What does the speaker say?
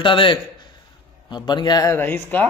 देख, अब बन गया है रईस का।